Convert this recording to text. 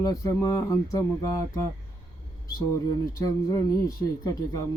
శ్రమ అంతముగాక, సూర్యుని చంద్రుని చీకటిగా.